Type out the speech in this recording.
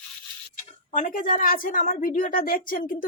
অনেকে যারা আছেন আমার ভিডিওটা দেখছেন কিন্তু